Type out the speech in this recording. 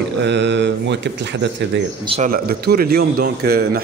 مواكبة الحدث هذايا. ان شاء الله. دكتور، اليوم donc.